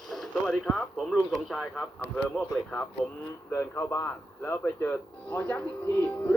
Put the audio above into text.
สวัสดีครับ ผมลุงสมชายครับอำเภอมวกเหล็กครับ ผมเดินเข้าบ้าน แล้วไปเจอ ขอย้ำอีกที